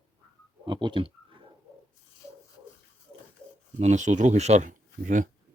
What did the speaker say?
А потім нанесу другий шар вже.